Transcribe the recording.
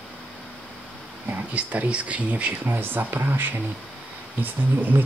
Nějaký starý skříně, všechno je zaprášený, nic není umytý.